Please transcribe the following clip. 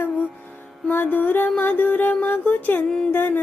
మధుర మధుర మగు చందన.